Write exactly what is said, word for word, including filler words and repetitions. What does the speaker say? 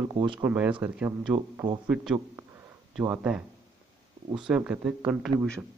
Cost को minus करके हम जो प्रॉफिट जो जो आता है उससे हम कहते हैं कंट्रीब्यूशन।